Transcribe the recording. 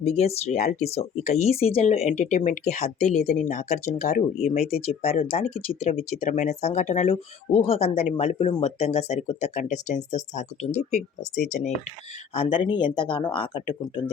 Biggest reality show. ఇక ఈ సీజన్లో ఎంటర్టైన్మెంట్కి హద్దే లేదని నాగార్జున గారు ఏమైతే చెప్పారో దానికి చిత్ర విచిత్రమైన సంఘటనలు, ఊహకందని మలుపులు, మొత్తంగా సరికొత్త కంటెస్టెంట్స్తో సాగుతుంది big boss season 8. అందరినీ ఎంతగానో ఆకట్టుకుంటుంది.